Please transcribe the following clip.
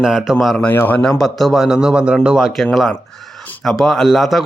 മാറണം. യോഹന്നാൻ 10, 11, 12 വാക്യങ്ങളാണ്. അപ്പോൾ അല്ലാത്ത